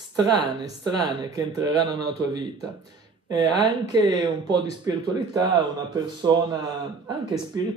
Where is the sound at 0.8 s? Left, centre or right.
Centre.